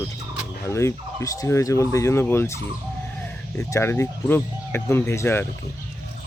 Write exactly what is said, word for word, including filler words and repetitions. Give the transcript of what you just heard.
ভালোই বৃষ্টি হয়েছে বলতে এই জন্য বলছি, চারিদিক পুরো একদম ভেজা আর কি।